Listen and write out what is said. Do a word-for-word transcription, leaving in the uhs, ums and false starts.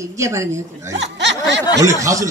이제 바람이 어디. 아이, 원래 가수는.